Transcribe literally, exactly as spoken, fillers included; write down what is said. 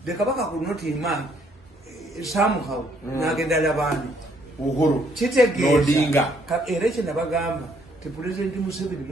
The Kabaka could not emerge eh, somehow n'agenda labaani. Uhuru. Kitegeeza Odinga. Ka- era ekyo nabagamba ti President Museveni.